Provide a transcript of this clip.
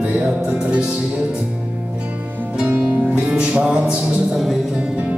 Theater dressiert. Mit dem Schwanz muss er dann wedeln.